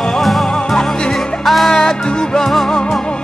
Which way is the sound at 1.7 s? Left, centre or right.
Centre.